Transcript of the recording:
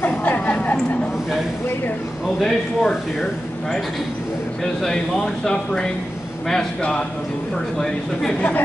Okay. Old Dave Schwartz here, right, is a long-suffering mascot of the First Lady, so give him a